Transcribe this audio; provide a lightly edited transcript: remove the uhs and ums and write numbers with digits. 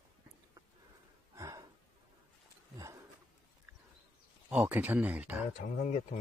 괜찮네, 일단. 아, 장산계통.